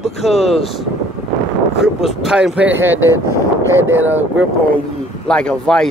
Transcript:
Because grip was tight and Pat had that grip on you like a vice.